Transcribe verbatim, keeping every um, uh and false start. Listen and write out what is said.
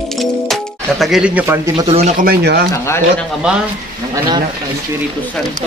Tatagilid nyo para hindi matulungan ang kamay nyo, ha? Sa ngalan ng Ama, ng Anak, at ng Espiritu Santo.